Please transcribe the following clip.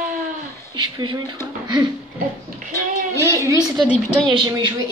Je peux jouer une fois? Et lui, c'est un débutant, il a jamais joué.